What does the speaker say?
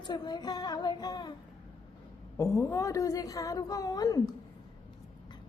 ชิมเลยค่ะ เอาเลยค่ะ โอ้ ดูสิคะทุกคน